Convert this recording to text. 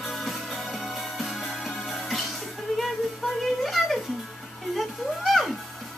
Because it's fucking editing. Is that no?